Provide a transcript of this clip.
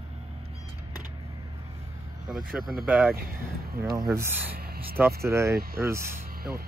Another trip in the bag. You know, it was tough today. It was